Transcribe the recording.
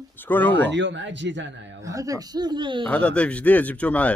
شكون هو؟ اليوم عاد جيت انايا. هذاك الشيء اللي هذا ضيف جديد جبتو معايا.